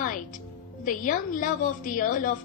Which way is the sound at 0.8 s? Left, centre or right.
Centre.